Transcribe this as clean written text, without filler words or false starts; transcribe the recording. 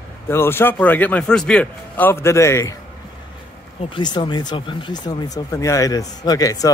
The little shop where I get my first beer of the day. Oh, please tell me it's open. Please tell me it's open. Yeah, it is. Okay, so.